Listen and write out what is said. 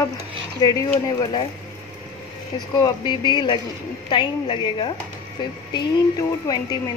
अब रेडी होने वाला है। इसको अभी भी टाइम लगेगा, 15 to 20 minutes.